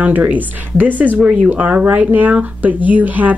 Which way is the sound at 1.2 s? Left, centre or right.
Right.